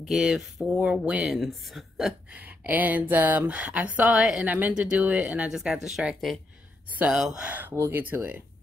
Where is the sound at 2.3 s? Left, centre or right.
Right.